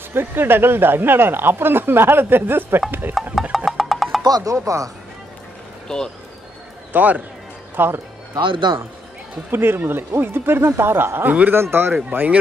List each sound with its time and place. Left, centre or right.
0.1 s speech: right
3.5 s music: centre
4.4 s speech: right
6.9 s speech: right
7.7 s speech: right
9.5 s speech: right
11.2 s a man's voice: right
11.5 s speech: right